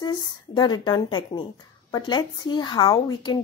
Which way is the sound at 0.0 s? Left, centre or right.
Centre.